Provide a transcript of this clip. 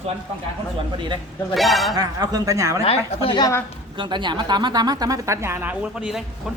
สวนต้องการคนสวนพอดีเลย เครื่องตัดหญ้ามา อ่ะเอาเครื่องตัดหญ้ามาเลยไป ไหนเอาเครื่องตัดหญ้ามา เครื่องตัดหญ้ามาตามมาตามมาตามมาไปตัดหญ้านะอู้พอดีเลยคน